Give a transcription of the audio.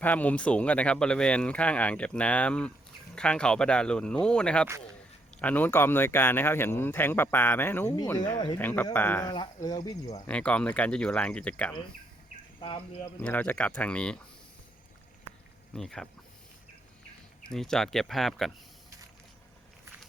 ภาพมุมสูงกันนะครับ บริเวณข้างอ่างเก็บน้ำข้างเขาประดาลุนนู้นนะครับ อันนู้นกองอำนวยการนะครับ เห็นแท้งประปาไหมนู้นแท้งประปา เรือวิ่งอยู่อะ ในกองอำนวยการจะอยู่ลานกิจกรรม ตามเรือไป นี่เราจะกลับทางนี้ นี่ครับ นี่จอดเก็บภาพก่อน